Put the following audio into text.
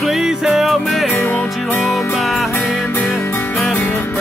Please help me, won't you hold my hand and let us